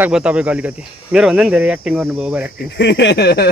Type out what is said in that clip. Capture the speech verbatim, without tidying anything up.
भयो तपाईँको अलिकति, मेरोभन्दा पनि धेरै एक्टिङ गर्नुभयो, ओभर एक्टिङ।